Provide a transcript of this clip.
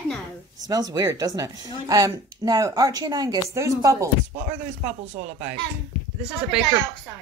No. Smells weird, doesn't it? Now, Archie and Angus, those bubbles, what are those bubbles all about? This is a baker.